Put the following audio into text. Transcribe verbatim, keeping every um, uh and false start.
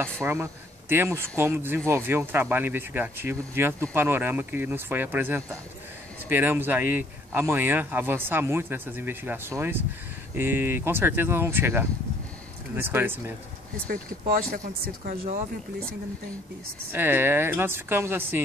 Forma, temos como desenvolver um trabalho investigativo diante do panorama que nos foi apresentado. Esperamos aí amanhã avançar muito nessas investigações e com certeza nós vamos chegar no esclarecimento. A respeito do que pode ter acontecido com a jovem, a polícia ainda não tem pistas. É, nós ficamos assim.